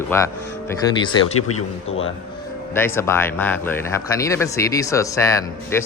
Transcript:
ว่าเป็นเครื่องดีเซลที่พยุงตัว ได้สบายมากเลยนะครับ คันนี้เนี่ยเป็นสี Desert Sand.